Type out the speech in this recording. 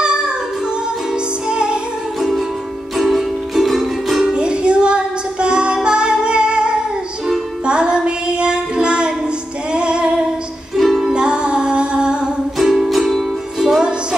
For sale. If you want to buy my wares, follow me and climb the stairs. Love for sale.